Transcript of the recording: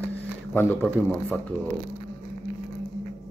Quando proprio mi hanno fatto.